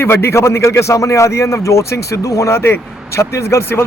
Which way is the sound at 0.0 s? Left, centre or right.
Left.